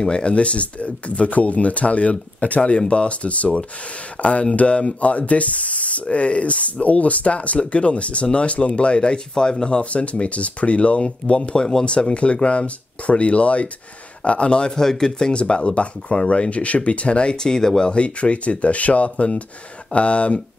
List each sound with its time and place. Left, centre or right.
0.0 s speech: left
2.7 s speech: left
14.8 s speech: centre; by 17.4 s left
17.4 s speech: centre; by 20.3 s left